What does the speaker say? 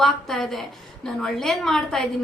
ಆಗ್ತಾ ಇದೆ, ನಾನು ಒಳ್ಳೇದ್ ಮಾಡ್ತಾ ಇದ್ದೀನಿ.